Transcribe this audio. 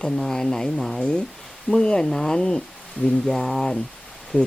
นาไหนๆ เมื่อนั้นวิญญาณคือ